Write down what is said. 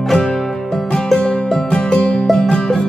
(no speech)